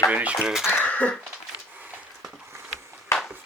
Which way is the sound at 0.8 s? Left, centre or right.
Left.